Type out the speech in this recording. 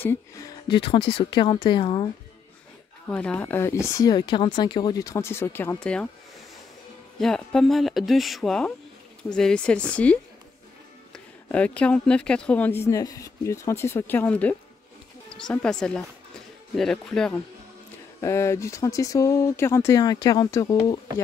Du 36 au 41. Voilà, ici 45 € du 36 au 41. Il y a pas mal de choix. Vous avez celle-ci. 49,99 du 36 au 42. C'est sympa celle-là. Il y a la couleur. Du 36 au 41 à 40 €. Il y